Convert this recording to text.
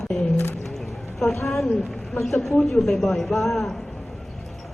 เอง เพราะท่านมักจะพูดอยู่บ่อยๆว่า